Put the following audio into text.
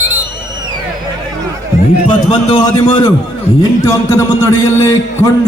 21-13, 8 ಅಂಕದ ಮುನ್ನಡೆಯಲ್ಲಿ.